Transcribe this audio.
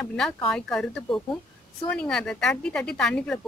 அப்படின்னா காய் கருத்து போகும். ஸோ நீங்கள் அதை தட்டி தட்டி தண்ணிக்குள்ளே.